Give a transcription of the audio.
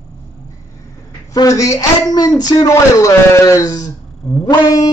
For the Edmonton Oilers, Wayne.